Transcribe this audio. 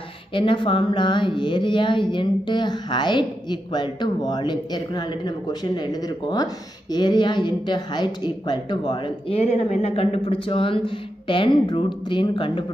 என்ன formula? Area into height equal to volume. ஏற்கனவே already நம்ம கொஷினில் எழுதிருக்கோம். Area into height equal to volume. Area நம்ம என்ன கண்டுபிடிச்சோம்? 10 ரூட் 3ன்னு கண்டுபிடிச்சோம்.